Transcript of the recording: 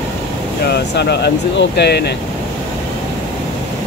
Rồi sau đó ấn giữ OK này.